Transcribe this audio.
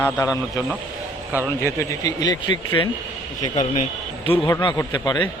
না দাঁড়ানোর জন্য, কারণ যেহেতু এটি একটি ইলেকট্রিক ট্রেন সে কারণে দুর্ঘটনা ঘটতে পারে।